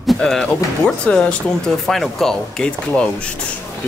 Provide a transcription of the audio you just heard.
Op het bord stond Final Call, gate closed.